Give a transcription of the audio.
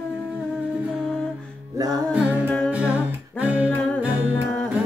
La la la la la la.